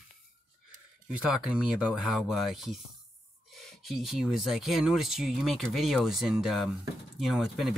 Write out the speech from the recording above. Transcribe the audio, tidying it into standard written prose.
He was talking to me about how he was like, hey, I noticed you make your videos, and you know, it's been a